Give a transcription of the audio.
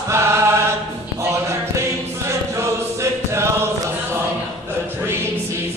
Had. All the dreams St. Joseph tells us of, the dreams he's